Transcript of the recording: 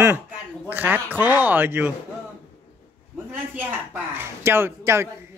คัดคออยู่ เออ มึงกำลังเสียหาป่า เจ้า